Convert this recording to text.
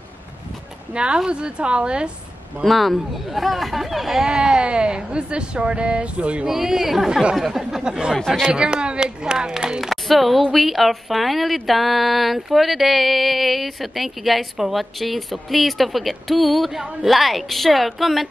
Now who's the tallest? Mom. Hey, who's the shortest? Still you. Me. Okay, give him a big clap. So we are finally done for the day. So thank you guys for watching. So please don't forget to like, share, comment.